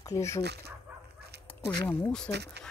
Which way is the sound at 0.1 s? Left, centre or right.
Left.